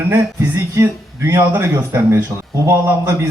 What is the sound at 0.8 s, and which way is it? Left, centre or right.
Speech, right.